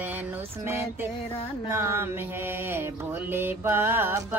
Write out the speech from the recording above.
उसमें तेरा नाम है भोले बाबा।